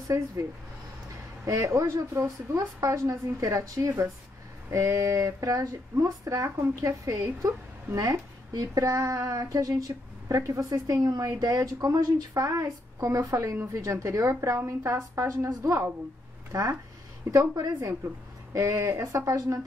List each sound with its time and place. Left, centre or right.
0.1 s speech: right
1.4 s speech: right
17.3 s speech: right